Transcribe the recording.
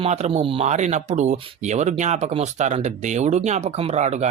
మాత్రము మారినప్పుడు ఎవరు జ్ఞాపకం వస్తారంటే దేవుడు జ్ఞాపకం రాడు.